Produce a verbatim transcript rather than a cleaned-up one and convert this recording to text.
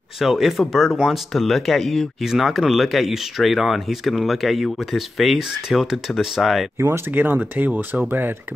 So if a bird wants to look at you, he's not gonna look at you straight on. He's gonna look at you with his face tilted to the side. He wants to get on the table so bad. Come